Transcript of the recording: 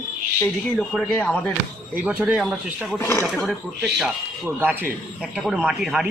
সেই দিকেই লক্ষ্য রেখে আমাদের এই বছরে আমরা চেষ্টা করছি যাতে করে প্রত্যেকটা গাছে একটা করে মাটির হাঁড়ি।